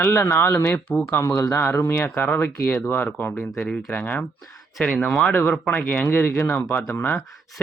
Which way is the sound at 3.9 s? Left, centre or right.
Left.